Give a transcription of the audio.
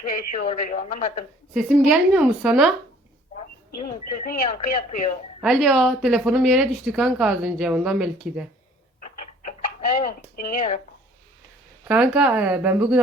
Şey oluyor, anlamadım. Sesim gelmiyor mu sana? Sesin yankı yapıyor. Alo, telefonum yere düştü kanka az önce, ondan belki de. Evet, dinliyorum. Kanka ben bugün